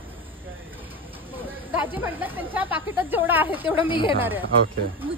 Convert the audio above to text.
दाजी म्हटलं त्यांच्या पाकिटात जेवढं आहे तेवढं मी घेणार आहे. ओके.